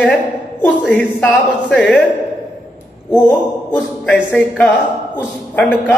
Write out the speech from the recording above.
है, उस हिसाब से वो उस पैसे का, उस फंड का।